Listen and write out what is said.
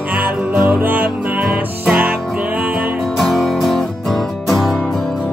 I load up my shotgun.